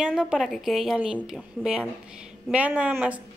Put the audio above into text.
Para que quede ya limpio. Vean, vean nada más.